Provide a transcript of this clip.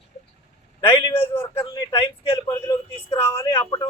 Daily wage వర్కర్లని time scale పరిధిలోకి తీసుకురావాలి. అప్పటి.